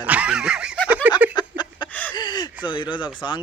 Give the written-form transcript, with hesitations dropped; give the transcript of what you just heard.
So ఈరోజు ఒక song.